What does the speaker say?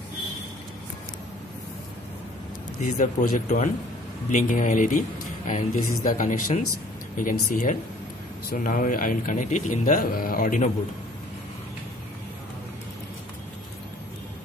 This is the project 1 blinking LED, and this is the connections you can see here. So now I will connect it in the Arduino board.